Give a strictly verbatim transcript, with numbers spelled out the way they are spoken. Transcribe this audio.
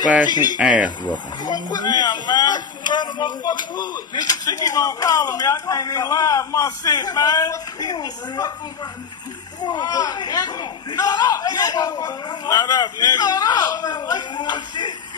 Fashion ass whooping. Damn, man. She keep on calling me. I can't even lie my shit, man. Not up, nigga. Not up.